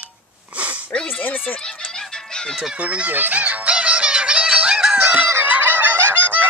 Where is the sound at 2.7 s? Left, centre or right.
Right.